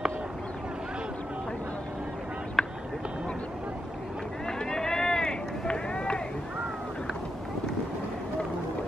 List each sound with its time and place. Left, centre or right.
2.6 s vehicle: centre
4.5 s run: centre